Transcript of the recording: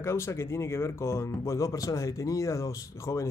Causa que tiene que ver con, bueno, dos personas detenidas, dos jóvenes.